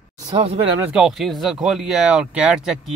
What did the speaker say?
सबसे पहले हमने इसका ऑक्सीजन सेंसर खोल लिया है और कैट चेक किया।